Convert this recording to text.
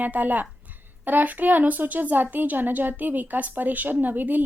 आला. राष्ट्रीय अनुसूचित जाती जनजाती विकास परिषद, नवी दिल्ली.